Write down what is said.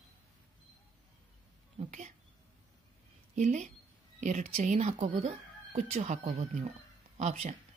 Okay, ಇಲ್ಲಿ 2 chain ಹಾಕ್ಕೋಬೋದು, ಕುಚ್ಚು ಹಾಕ್ಕೋಬೋದು ನೀವು, ಆಪ್ಷನ್.